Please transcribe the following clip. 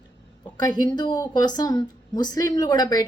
ఒక్క హిందువు కోసం ముస్లింలు కూడా బయట.